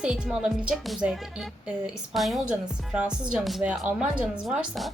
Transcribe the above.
Eğitimi alabilecek düzeyde İspanyolcanız, Fransızcanız veya Almancanız varsa.